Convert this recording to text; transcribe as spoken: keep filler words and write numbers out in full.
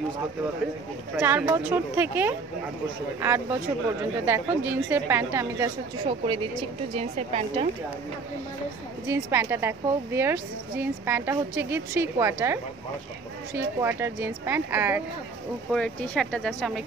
Use করতে পারবে। চার বছর থেকে আট বছর পর্যন্ত। দেখো জিন্সের প্যান্টটা আমি জাস্ট হচ্ছে শো করে দিচ্ছি একটু। জিন্সের প্যান্টটা, জিন্স প্যান্টটা দেখো ভিউয়ার্স, জিন্স প্যান্টটা হচ্ছে গিয়ে three quarter, three quarter jeans pant. আর উপরের টি শার্টটা জাস্ট আমরা।